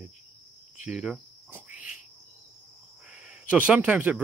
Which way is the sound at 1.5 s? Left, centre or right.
Centre.